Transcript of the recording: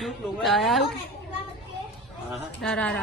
Trời ơi. Rồi rồi rồi.